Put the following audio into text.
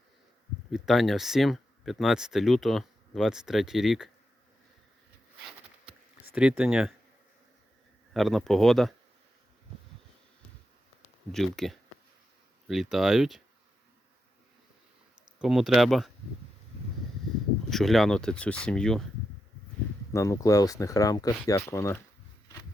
Вітання всім! 15 лютого, 23 рік. Стрітення, гарна погода. Бджілки літають. Кому треба. Хочу глянути цю сім'ю на нуклеусних рамках, як вона.